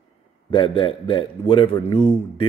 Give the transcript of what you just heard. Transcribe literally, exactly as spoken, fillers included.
That, that, that whatever new